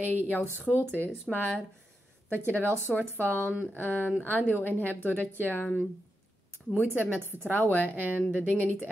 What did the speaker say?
Jouw schuld is, maar dat je er wel een soort van een aandeel in hebt doordat je moeite hebt met vertrouwen en de dingen niet.